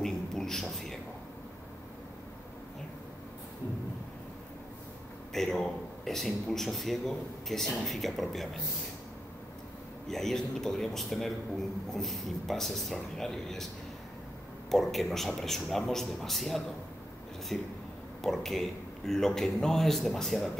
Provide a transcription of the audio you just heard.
Impulso ciego. Pero ese impulso ciego, ¿qué significa propiamente? Y ahí es donde podríamos tener un impasse extraordinario, y es porque nos apresuramos demasiado. Es decir, porque lo que no es demasiada